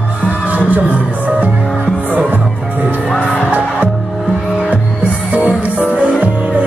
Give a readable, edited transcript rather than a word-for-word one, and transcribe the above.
진짜 모르겠어요. So complicated.